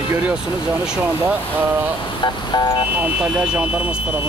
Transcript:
Görüyorsunuz yani şu anda Antalya Jandarması tarafından.